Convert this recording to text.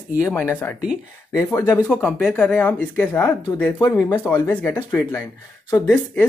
EA minus RT. Therefore जब इसको compare कर रहे हैं हम इसके साथ, तो therefore we must always get a straight line. So this is